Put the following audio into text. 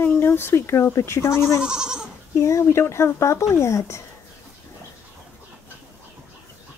I know, sweet girl, but you don't even... Yeah, we don't have a bubble yet.